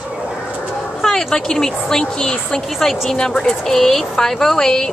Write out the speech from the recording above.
Hi, I'd like you to meet Slinky. Slinky's ID number is A508.